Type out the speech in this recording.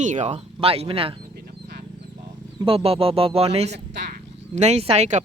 เหรอ ใบมันน่ะ มันเป็นนำพันธุ์มันบ่ บ่ บ่ บ่ บ่ บ่ ในไซกับ